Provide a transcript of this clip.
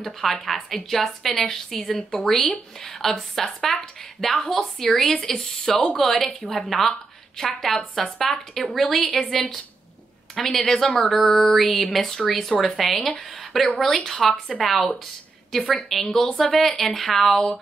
To podcasts. I just finished season 3 of Suspect. That whole series is so good. If you have not checked out Suspect, it really isn't, I mean, it is a murdery mystery sort of thing, but it really talks about different angles of it and how